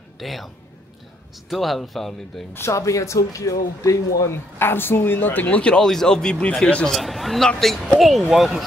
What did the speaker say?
Damn. Still haven't found anything. Shopping at Tokyo, day one, absolutely nothing. Look at all these LV briefcases. Nothing. Oh, I almost